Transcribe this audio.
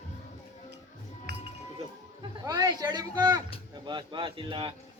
ઓય શેડી મૂકો. બસ બસ ઇલા.